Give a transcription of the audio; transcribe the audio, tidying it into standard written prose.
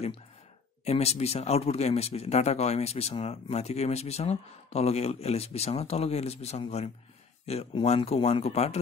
एमएसबीसँग, आउटपुटको MSB, डाटाको एमएसबीसँग, माथिको एमएसबीसँग, तलको एलएसबीसँग, तलको एलएसबीसँग गऱ्यौँ। यो वानको वानको पार्ट।